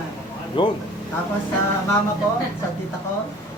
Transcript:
Yun. Tapos sa mama ko, sa tita ko,